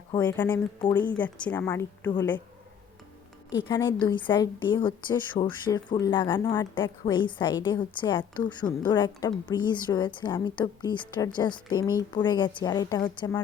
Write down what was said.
দেখো এখানে আমি পড়েই যাচ্ছিলাম আর একটু হলে। এখানে দুই সাইড দিয়ে হচ্ছে সর্ষের ফুল লাগানো। আর দেখো এই সাইডে হচ্ছে এত সুন্দর একটা ব্রিজ রয়েছে। আমি তো ব্রিজটার জাস্ট প্রেমেই পড়ে গেছি। আর এটা হচ্ছে আমার।